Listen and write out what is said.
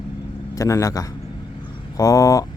ฉะนั้นแล้วก็ขอ